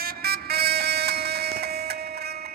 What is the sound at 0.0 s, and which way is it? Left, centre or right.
Vehicle, right.